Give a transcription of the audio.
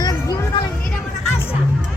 জীবনকালে এটা মানে আশা।